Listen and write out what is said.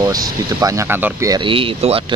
Terus di depannya kantor BRI itu ada.